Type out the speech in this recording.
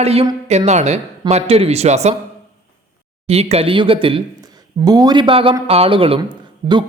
എന്നാണ് മറ്റൊരു വിശ്വാസം. ഈ കലിയുഗത്തിൽ ഭൂരിഭാഗം ആളുകളും